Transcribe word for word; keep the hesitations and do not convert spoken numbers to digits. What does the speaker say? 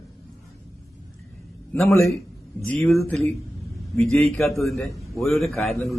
നമ്മൾ ജീവിതത്തിൽ വിജയിക്കാത്തതിന്റെ ഓരോരോ കാരണങ്ങൾ.